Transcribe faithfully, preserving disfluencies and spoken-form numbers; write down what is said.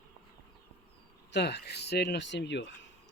Так, сильну сім'ю.